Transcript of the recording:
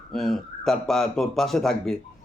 তোর পাশে থাকবে।